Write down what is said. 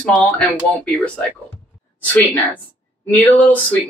Small and won't be recycled. Sweeteners. Need a little sweetness.